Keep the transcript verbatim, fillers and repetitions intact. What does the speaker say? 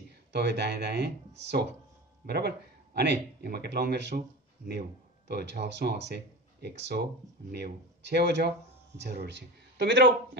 તો હવે દાયે દાયે સો, બરાબર? અને એમાં કેટલા ઉમેરશું? નેવું. તો જવાબ શું આવશે? એકસો નેવું છે. એવો જવાબ જરૂર છે. તો મિત્રો.